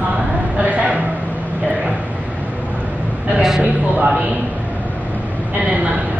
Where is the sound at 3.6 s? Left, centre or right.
Right.